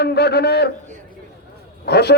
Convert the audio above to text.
গঠনের ঘোষণা।